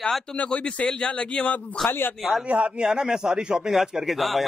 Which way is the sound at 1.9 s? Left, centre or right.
Left.